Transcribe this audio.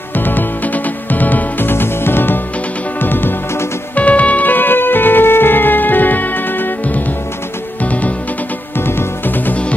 (no speech)